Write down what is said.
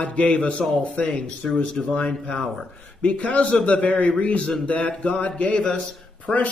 Gave us all things through his divine power. Because of the very reason that God gave us precious